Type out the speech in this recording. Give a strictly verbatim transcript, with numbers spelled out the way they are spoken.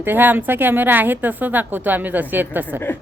तर ह्या आमचा कॅमेरा आहे तसं दाखवतो आम्ही, जसे आहेत तसं.